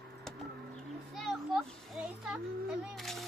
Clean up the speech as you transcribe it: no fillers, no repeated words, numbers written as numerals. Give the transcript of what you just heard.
خب، رئیسا.